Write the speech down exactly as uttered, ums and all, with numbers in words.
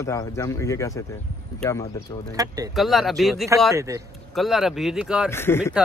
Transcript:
था जम ये कैसे थे क्या मादर चौदह खट्टे। कलर अबीर दी कार, खट्टे थे। कलर अबीर दी कार मिठा।